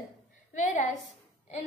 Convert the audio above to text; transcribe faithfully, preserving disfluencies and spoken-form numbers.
Whereas in